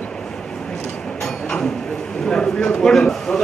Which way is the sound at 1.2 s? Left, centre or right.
Centre.